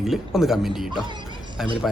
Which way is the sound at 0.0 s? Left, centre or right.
Centre.